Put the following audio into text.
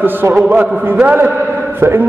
الصعوبات في ذلك، فإن.